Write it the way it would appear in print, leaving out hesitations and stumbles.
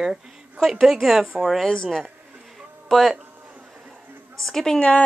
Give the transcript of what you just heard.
Quite big for it, isn't it? But skipping that.